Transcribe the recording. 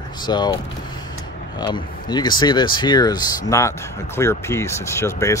So you can see this here is not a clear piece. It's just basically